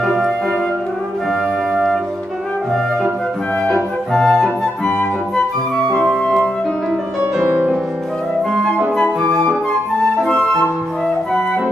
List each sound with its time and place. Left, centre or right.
0.0 s music: centre
3.6 s music: centre
7.3 s music: right
8.5 s flute: centre
8.9 s flute: centre